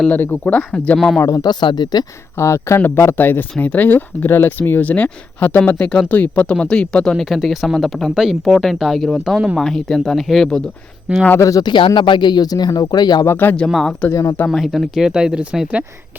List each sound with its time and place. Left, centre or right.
0.1 s speech: left
0.9 s speech: centre
1.2 s speech: left
1.6 s speech: left
2.4 s speech: left; by 10.6 s centre
11.3 s speech: left
11.6 s speech: left
13.2 s speech: left
13.7 s speech: centre
14.1 s speech: left
14.5 s speech: centre